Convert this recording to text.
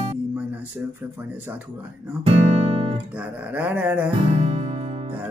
B minor 7 flat 5 နဲ့အစားထိုးရတယ်နော်။ ဒါဒါဒါဒါဒါ။